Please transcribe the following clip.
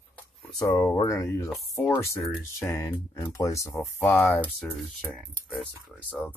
So we're going to use a 4 series chain in place of a 5 series chain, basically. So